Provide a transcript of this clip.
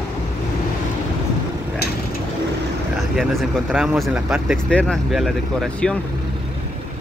Ya nos encontramos en la parte externa, vea la decoración.